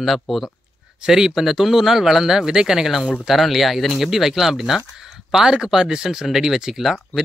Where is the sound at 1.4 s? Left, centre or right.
Centre.